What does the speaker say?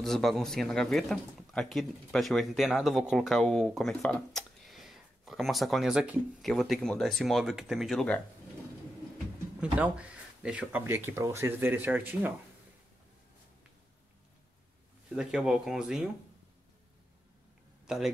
Todas as baguncinhas na gaveta. Aqui praticamente não tem nada. Eu vou colocar o... Como é que fala? Vou colocar umas sacolinhas aqui, que eu vou ter que mudar esse móvel aqui também de lugar. Então, deixa eu abrir aqui pra vocês verem certinho, ó. Esse daqui é o balcãozinho. Tá legal.